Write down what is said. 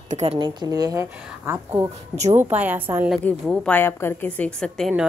करने के लिए है। आपको जो उपाय आसान लगे वो उपाय आप करके सीख सकते हैं।